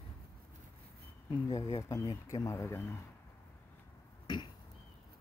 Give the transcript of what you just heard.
Ya también quemada ya no.